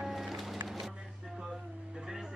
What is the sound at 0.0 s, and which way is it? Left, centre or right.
Music, centre.